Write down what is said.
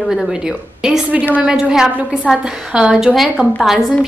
With video. इस video में मैं जो है आप लोग के साथ जो है कंपैरिजन।